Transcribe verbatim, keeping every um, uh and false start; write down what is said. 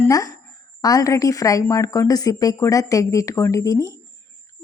Already fry ಮಾಡಿಕೊಂಡು ಸಿಪ್ಪೆ ಕೂಡ ತೆಗೆದಿಟ್ಕೊಂಡಿದ್ದೀನಿ.